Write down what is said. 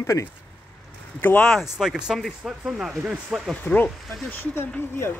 Company. Glass, like if somebody slips on that, they're going to slit their throat. But they shouldn't be here.